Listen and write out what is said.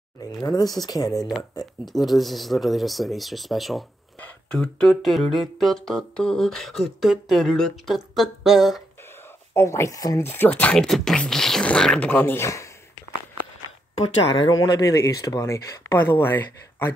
None of this is canon. This is literally just an Easter special. Alright, son, it's your time to be the Easter Bunny. But Dad, I don't want to be the Easter Bunny. By the way, I